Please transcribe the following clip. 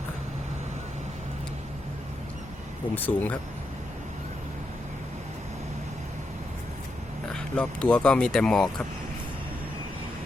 มุมสูงครับ รอบตัวก็มีแต่หมอกครับ